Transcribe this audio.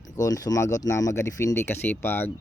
Kung sumagot na magadefende kasi pag.